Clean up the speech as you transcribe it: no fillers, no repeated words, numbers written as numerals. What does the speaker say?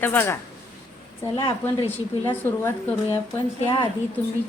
तर बघा, चला आपण रेसिपीला सुरुवात करूया, पण त्याआधी तुम्ही